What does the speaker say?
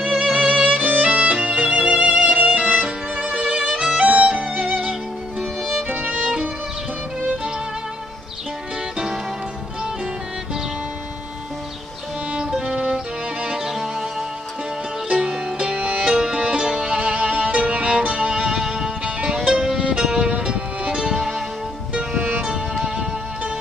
(no speech)